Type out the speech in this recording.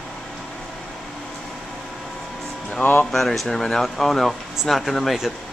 Oh, battery's gonna run out. Oh no, it's not gonna make it.